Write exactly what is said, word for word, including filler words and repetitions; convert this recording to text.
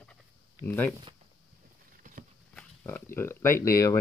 Nope. Uh, lately, when